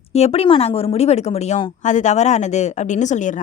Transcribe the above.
எப்படிம்மா நாங்க ஒரு முடிவு எடுக்க முடியும், அது தவறானது அப்படின்னு சொல்லிடுறாங்க.